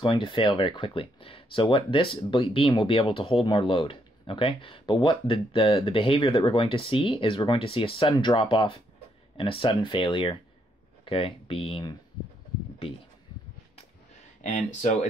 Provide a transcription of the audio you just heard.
Going to fail very quickly. So what this beam will be able to hold more load, okay? But what the behavior that we're going to see is we're going to see a sudden drop off and a sudden failure, okay, beam B. And so